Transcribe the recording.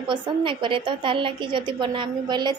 ପସନ୍ଦ ନାଇଁ କରେ, ତ ତାର୍ ଲାଗି ଯଦି ବନାମି ବଏଲେ।